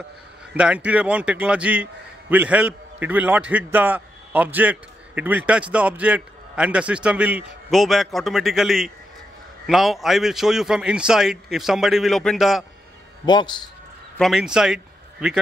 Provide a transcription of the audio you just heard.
The anti-rebound technology will help. It will not hit the object. It will touch the object and the system will go back automatically. Now I will show you from inside. If somebody will open the box from inside, we can.